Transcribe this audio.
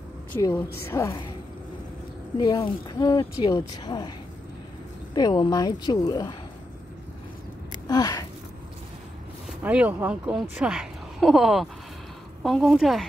韭菜，两颗韭菜被我埋住了。哎，还有皇宫菜，哇，皇宫菜。